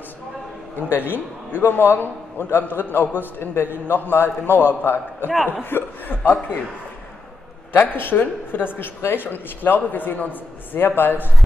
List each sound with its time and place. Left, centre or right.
0.8 s a man's voice: left
7.7 s a man's voice: left